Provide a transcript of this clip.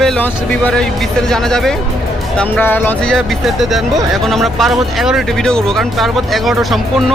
Launch বিবারে বিস্তারিত জানা যাবে। তো আমরা লঞ্চে যাবে বিস্তারিত জানবো। এখন আমরা পারাবত 11টি ভিডিও করবো, কারণ পারাবত 11টা সম্পূর্ণ।